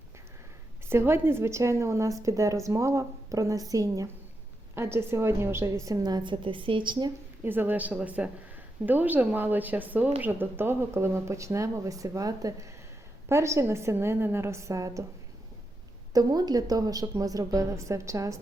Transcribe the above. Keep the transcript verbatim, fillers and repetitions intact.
Сьогодні, звичайно, у нас піде розмова про насіння, адже сьогодні вже вісімнадцяте січня і залишилося дуже мало часу вже до того, коли ми почнемо висівати перші насінини на розсаду. Тому для того, щоб ми зробили все вчасно,